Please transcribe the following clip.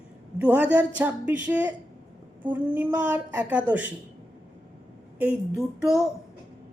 2026-এ পূর্ণিমার একাদশী, এই দুটো।